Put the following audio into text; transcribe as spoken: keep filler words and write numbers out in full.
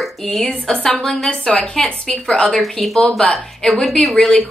Ease assembling this, so I can't speak for other people, but it would be really